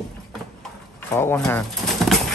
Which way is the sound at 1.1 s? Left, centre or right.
Centre.